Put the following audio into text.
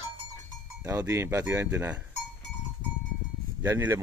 Ya no tienen prácticamente nada. Ya ni le